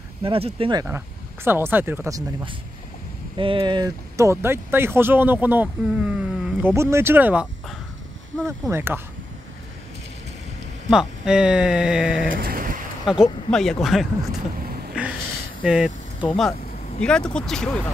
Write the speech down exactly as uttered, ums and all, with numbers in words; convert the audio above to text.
ななじゅってんぐらいかな。草は抑えてる形になります。えー、っと、だいたい圃場のこの、うーん、ごぶんのいちぐらいは、そんなことないか。まあ、えー、あ、ご、まあいいや、ごめん。えーっと、まあ、意外とこっち広いかな。